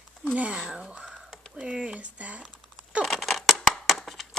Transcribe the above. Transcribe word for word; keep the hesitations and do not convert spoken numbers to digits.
Now, where is that? Oh!